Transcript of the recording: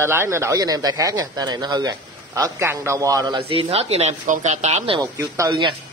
Tay lái nó đổi cho anh em tay khác nha, tay này nó hư rồi. Ở cần đầu bò rồi là zin hết nha anh em. Con K8 này 1,4 triệu nha.